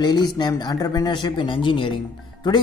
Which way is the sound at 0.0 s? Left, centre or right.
Centre.